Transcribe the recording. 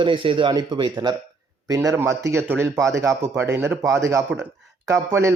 செய்து அனுப்பி வைத்தனர். பின்னர் மத்திய தொழில் பாதுகாப்பு படையினர் பாதுகாப்புடன் கப்பலில்.